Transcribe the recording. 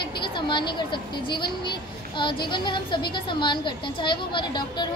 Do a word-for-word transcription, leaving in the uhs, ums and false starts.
व्यक्ति का सम्मान नहीं कर सकती। जीवन में जीवन में हम सभी का सम्मान करते हैं, चाहे वो हमारे डॉक्टर हो।